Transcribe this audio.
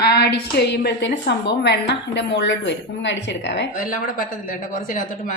അടിച്ച് കഴിയുമ്പോഴത്തേന് സംഭവം വെണ്ണ ഇതിന്റെ മുകളിലോട്ട് വരും. നമുക്ക് അടിച്ചെടുക്കാവേ. എല്ലാം കൂടെ പറ്റത്തില്ല കേട്ടോ, കുറച്ചിനകത്തോട്ട്.